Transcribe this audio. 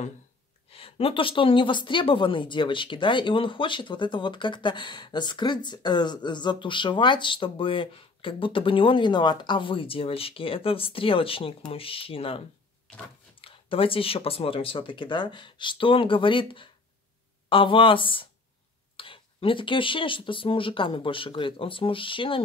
Ну, то, что он невостребованный, девочки, да, и он хочет вот это вот как-то скрыть, затушевать, чтобы как будто бы не он виноват, а вы, девочки. Это стрелочник мужчина. Давайте еще посмотрим все-таки, да, что он говорит о вас. У меня такие ощущения, что это с мужиками больше говорит. Он с мужчинами.